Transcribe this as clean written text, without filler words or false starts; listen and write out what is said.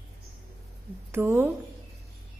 2।